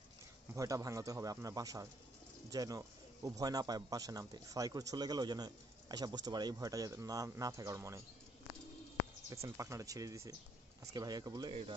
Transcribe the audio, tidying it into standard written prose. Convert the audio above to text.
ভয়টা ভাঙাতে হবে আপনার বাসার, যেন ও ভয় না পায় বাসায় নামতে। ফ্লাই করে চলে গেলেও যেন এসে বসতে পারে, এই ভয়টা যাতে না থাকে ওর মনে। দেখছেন পাখনাটা ছেড়ে দিছে। আজকে ভাইয়াকে বলে এটা।